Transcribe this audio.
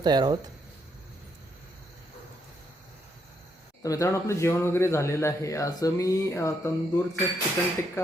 तयार आहोत. तर मित्रांनो, आपलं जेवण वगैरे झालेलं आहे. आज मी तंदूरचं चिकन टिक्का.